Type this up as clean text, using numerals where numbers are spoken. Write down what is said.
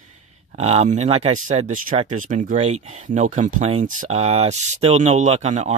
And like I said, this tractor's been great. No complaints. Still no luck on the